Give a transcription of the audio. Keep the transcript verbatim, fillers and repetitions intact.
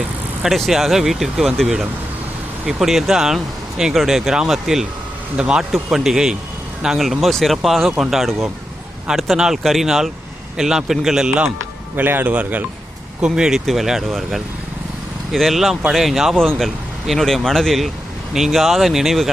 கடைசியாக வீட்டிற்கு வந்துவிடும். இப்படித்தான் எங்களுடைய கிராமத்தில் இந்த மாட்டுப் பண்டிகை நாங்கள் ரொம்ப சிறப்பாக கொண்டாடுவோம். அடுத்த நாள் கரிநாள் எல்லாம் பெண்கள் எல்லாம் விளையாடுவார்கள், கும்மி அடித்து விளையாடுவார்கள். இதெல்லாம் பழைய ஞாபகங்கள், என்னுடைய மனதில் நீங்காத நினைவுகள்.